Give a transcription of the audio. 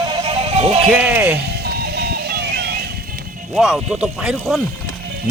โอเค ว้าว ตัวต่อไปทุกคน